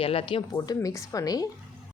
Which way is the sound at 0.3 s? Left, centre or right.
Left.